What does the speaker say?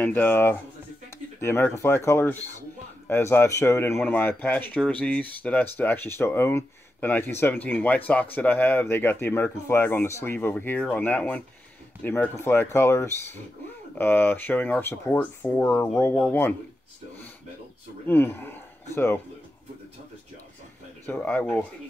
And the American flag colors, as I've showed in one of my past jerseys that I actually still own, the 1917 White Sox that I have, they got the American flag on the sleeve over here on that one. The American flag colors, showing our support for World War I. So I will